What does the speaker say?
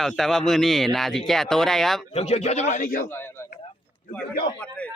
แต่ว่ามื้อนี้น่าสิแก้โตได้ครับ เขียวเขียวเขียวจังหวะนี้เขียวเขียวเขียว